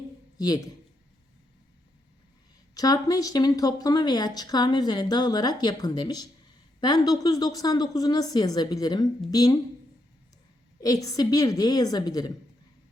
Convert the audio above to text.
7. Çarpma işlemini toplama veya çıkarma üzerine dağılarak yapın demiş. Ben 999'u nasıl yazabilirim? 1000 eksi 1 diye yazabilirim.